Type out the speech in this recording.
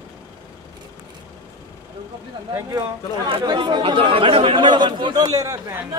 Thank you. Photo ले रहा है।